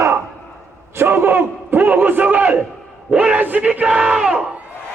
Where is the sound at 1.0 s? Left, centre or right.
Right.